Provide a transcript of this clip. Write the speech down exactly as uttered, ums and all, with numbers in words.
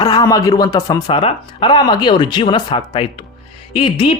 ಆರಾಮಾಗಿರುವಂಥ ಸಂಸಾರ, ಆರಾಮಾಗಿ ಅವರ ಜೀವನ ಸಾಗ್ತಾ ಇತ್ತು. ಈ ದೀಪ್.